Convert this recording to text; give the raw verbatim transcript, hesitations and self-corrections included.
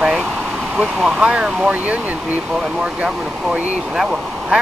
Which will hire more union people and more government employees, and that will hire.